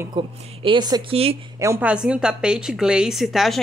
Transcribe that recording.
Esse aqui é um pazinho tapete Glaze, tá, gente?